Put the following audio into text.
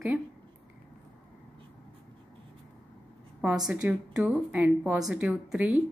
Okay, positive 2 and positive 3.